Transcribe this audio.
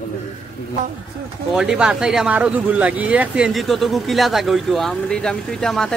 Already বাসাইরাম আরো দুগুর লাগি, এক সিএনজি তো তগু কিলা জাগা অইতো, আমি তো ইটা মাথায়।